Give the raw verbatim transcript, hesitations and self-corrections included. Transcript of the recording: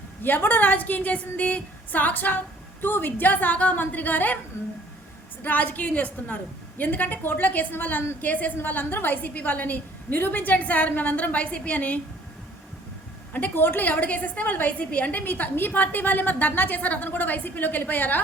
ఎవడు రాజకీయం చేసింది? సాక్షాత్తు విద్యాశాఖ మంత్రి గారే మ్, రాజకీయం చేస్తున్నారు. ఎందుకంటే కోర్టులో కేసిన వాళ్ళ కేసు వేసిన వాళ్ళందరూ వైసీపీ వాళ్ళని నిరూపించండి సార్, మేమందరం వైసీపీ అని. అంటే కోర్టులో ఎవడు కేసేస్తే వాళ్ళు వైసీపీ. అంటే మీ త- మీ పార్టీ వాళ్ళే మరి ధర్నా చేశారు, అతను కూడా వైసీపీలోకి వెళ్ళిపోయారా?